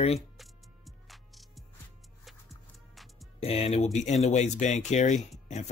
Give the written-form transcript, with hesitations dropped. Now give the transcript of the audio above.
And it will be in the waistband carry. And for